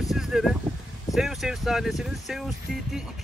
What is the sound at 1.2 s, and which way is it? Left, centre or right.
Speech, centre.